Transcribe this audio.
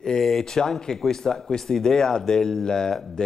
C'è anche questa idea del